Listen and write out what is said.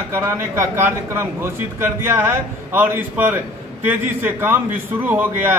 कराने का कार्यक्रम घोषित कर दिया है और इस पर तेजी से काम भी शुरू हो गया।